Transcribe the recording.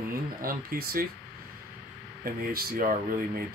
On PC, and the HDR really made